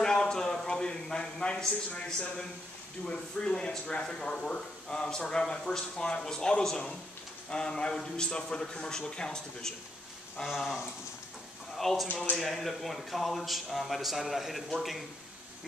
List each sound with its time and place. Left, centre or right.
0.0 s a sound: centre
2.0 s speech: centre
11.7 s speech: centre